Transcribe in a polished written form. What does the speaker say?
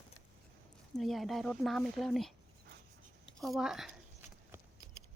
ยายได้รดน้ำอีกแล้วนี่ เพราะว่า